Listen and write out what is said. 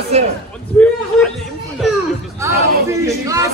Für uns Kinder! Auf die Straße!